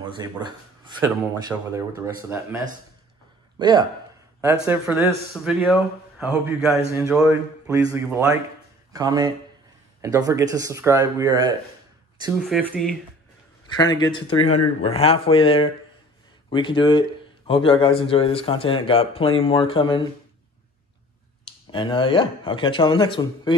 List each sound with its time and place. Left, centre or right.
0.0 s speech: centre
1.5 s a man's voice: centre
12.2 s a man's voice: centre
14.3 s speech: left
14.8 s speech: centre
21.5 s speech: centre